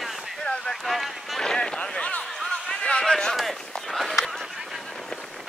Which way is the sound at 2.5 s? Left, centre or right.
Centre.